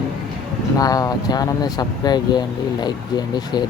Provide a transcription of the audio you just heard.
నా ఛానల్ని సబ్స్క్రైబ్ చేయండి, లైక్ చేయండి, షేర్.